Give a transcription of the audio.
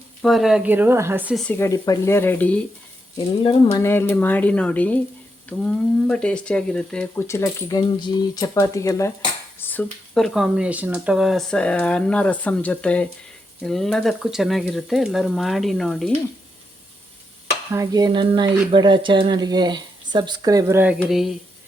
ಸೂಪರಾಗಿರುವ ಹಸಿ ಸಿಗಡಿ ಪಲ್ಯ ರೆಡಿ. ಎಲ್ಲರೂ ಮನೆಯಲ್ಲಿ ಮಾಡಿ ನೋಡಿ, ತುಂಬ ಟೇಸ್ಟಿಯಾಗಿರುತ್ತೆ. ಕುಚ್ಚಲಕ್ಕಿ ಗಂಜಿ, ಚಪಾತಿಗೆಲ್ಲ ಸೂಪರ್ ಕಾಂಬಿನೇಷನ್, ಅಥವಾ ಅನ್ನ ರಸಂ ಜೊತೆ ಎಲ್ಲದಕ್ಕೂ ಚೆನ್ನಾಗಿರುತ್ತೆ. ಎಲ್ಲರೂ ಮಾಡಿ ನೋಡಿ. ಹಾಗೆ ನನ್ನ ಈ ಬಡ ಚಾನಲ್ಗೆ ಸಬ್ಸ್ಕ್ರೈಬರ್ ಆಗಿರಿ.